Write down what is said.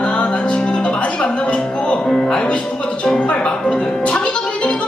난 친구들도 많이 만나고 싶고 알고 싶은 것도 정말 많거든. 자기가 길들인.